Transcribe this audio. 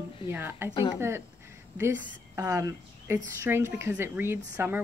Yeah, I think that this, it's strange because it reads summer.